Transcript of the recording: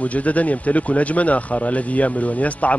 مجددا يمتلك نجما آخر الذي يأمل أن يسطع.